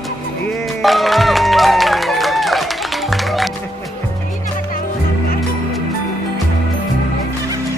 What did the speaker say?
Yay!